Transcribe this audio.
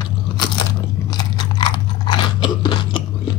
(no speech)